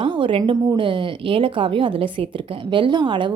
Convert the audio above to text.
ஒரு 2-3 ஏலக்காவையும் அதில் சேர்த்துருக்கேன். வெல்லம் அளவு.